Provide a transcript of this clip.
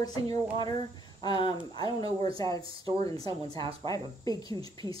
In your water. I don't know where it's at. It's stored in someone's house, but I have a big, huge piece.